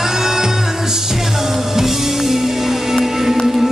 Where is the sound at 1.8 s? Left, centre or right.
Centre.